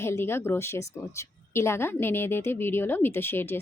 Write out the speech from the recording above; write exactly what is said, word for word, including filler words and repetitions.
హెల్తీగా గ్రోత్ చేసుకోవచ్చు. ఇలాగా నేను ఏదైతే వీడియోలో మీతో షేర్ చేస్తాను.